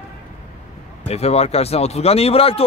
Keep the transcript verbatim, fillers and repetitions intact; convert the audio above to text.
Efe var karşısına, Atılgan iyi bıraktı.